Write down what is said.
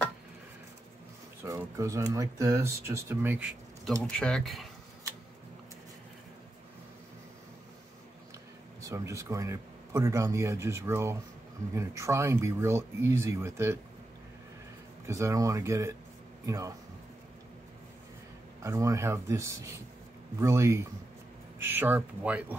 So it goes on like this, just to make double check. So I'm just going to put it on the edges real, I'm going to try and be real easy with it because I don't want to get it, you know, I don't want to have this really sharp white